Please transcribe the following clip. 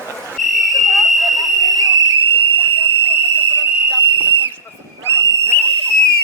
Bir eylem yapsa onunla kafalarını kıracağım. Kimse konuşmasın. Tamam.